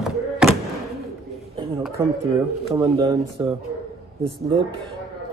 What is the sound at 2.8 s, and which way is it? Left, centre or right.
Speech, centre.